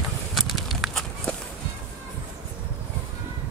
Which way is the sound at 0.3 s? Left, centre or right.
Centre.